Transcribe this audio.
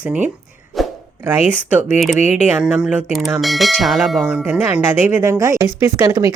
రైస్తో వేడి వేడి అన్నంలో తిన్నామంటే చాలా బాగుంటుంది. అండ్ అదేవిధంగా రెసిపీస్ కనుక మీకు